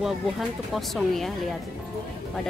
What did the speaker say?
Buah-buahan tuh kosong ya, lihat. Pada